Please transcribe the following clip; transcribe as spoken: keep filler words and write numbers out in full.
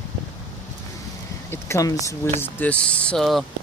It comes with this uh,